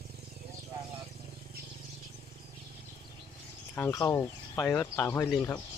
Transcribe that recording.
ทางเข้าไปวัดป่าห้วยลินครับ